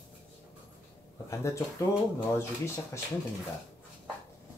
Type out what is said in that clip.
반대쪽도 넣어주기 시작하시면 됩니다.